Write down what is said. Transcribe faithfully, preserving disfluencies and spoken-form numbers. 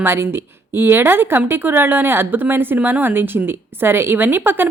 మారింది. ఈ ఏడాది కమిటీ కుర్రాళ్ళు అనే అద్భుతమైన సినిమాను అందించింది. సరే, ఇవన్నీ పక్కన.